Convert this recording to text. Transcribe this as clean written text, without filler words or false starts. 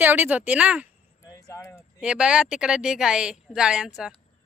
तेवढीच होती ना. हे बघा, तिकडे ढीग आहे जाळ्यांचा.